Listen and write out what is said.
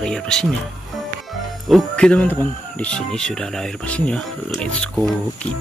Air bersihnya. Oke teman-teman, di sini sudah ada air bersihnya. Let's go.